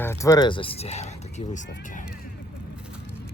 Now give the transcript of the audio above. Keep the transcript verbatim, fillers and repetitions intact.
Тверезості. Такі висновки.